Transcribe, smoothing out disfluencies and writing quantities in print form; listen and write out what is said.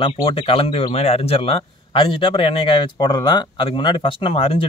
எல்லாம் போட்டு கலந்து ஒரு மாதிரி அரிஞ்சிடலாம். அரிஞ்சிட்டு அப்புறம் எண்ணெய் காய வச்சு போடுறது தான். அதுக்கு முன்னாடி ஃபஸ்ட் நம்ம அரிஞ்சு.